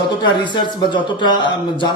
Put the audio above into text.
যতটা রিসার্চ বা যতটা জানা।